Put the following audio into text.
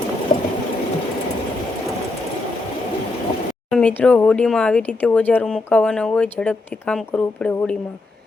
મિત્રો, હોડીમાં આવી રીતે ઓજારો મુકાવવાના હોય, ઝડપથી કામ કરવું પડે હોડીમાં.